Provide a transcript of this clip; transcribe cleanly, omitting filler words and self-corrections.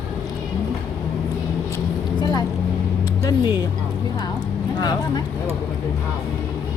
เส้นอะไร เส้นหมี่ มีขาว ขาว ไหม แล้วบอกกูมากินข้าว